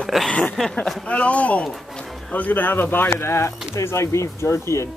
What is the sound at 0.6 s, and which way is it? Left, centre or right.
Speech, centre.